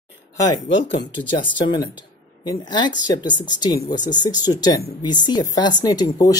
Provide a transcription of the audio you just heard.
Hi, welcome to Just a Minute. In Acts chapter 16, verses 6 to 10, we see a fascinating portion.